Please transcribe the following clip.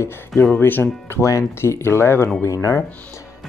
Eurovision 2011 winner.